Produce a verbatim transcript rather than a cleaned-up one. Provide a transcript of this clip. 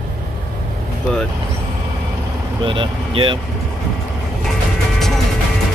But, but, uh, yeah.